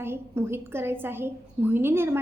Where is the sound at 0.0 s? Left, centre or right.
Centre.